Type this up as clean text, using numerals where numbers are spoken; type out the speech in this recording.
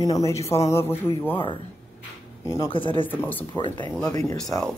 Made you fall in love with who you are. Because that is the most important thing, loving yourself.